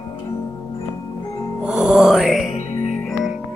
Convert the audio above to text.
Oi.